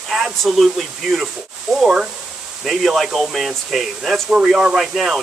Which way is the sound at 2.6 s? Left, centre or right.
Centre.